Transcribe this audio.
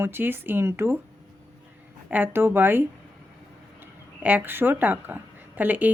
25 into এত by 100 টাকা। তাহলে এই।